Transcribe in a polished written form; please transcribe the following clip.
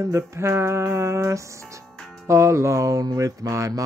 In the past, alone with my